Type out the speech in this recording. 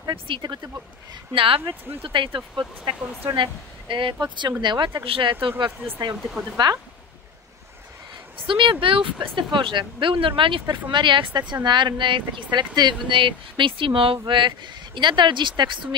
Pepsi i tego typu. Nawet bym tutaj to pod taką stronę podciągnęła, także to chyba wtedy zostają tylko dwa. W sumie był w Sephorze, był normalnie w perfumeriach stacjonarnych, takich selektywnych, mainstreamowych i nadal gdzieś tak w sumie.